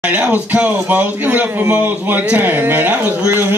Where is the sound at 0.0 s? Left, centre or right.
Right.